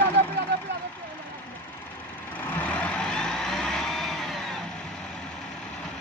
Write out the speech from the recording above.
(no speech)